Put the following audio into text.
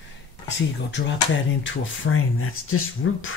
You see, you go drop that into a frame. That's just